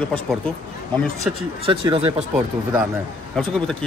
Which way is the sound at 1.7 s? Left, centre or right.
Centre.